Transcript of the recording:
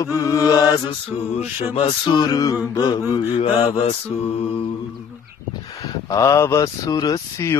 Bıbı, az sur, şımə surun bıbu, əvə sur. Əvə sur siyo.